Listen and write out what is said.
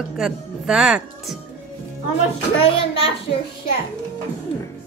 Look at that. I'm Australian Master Chef.